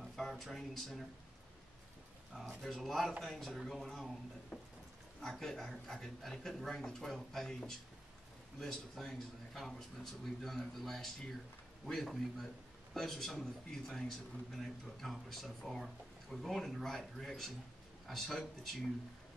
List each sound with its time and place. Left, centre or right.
0.1 s speech: centre
2.3 s a man's voice: centre
4.5 s speech: left
5.2 s a man's voice: centre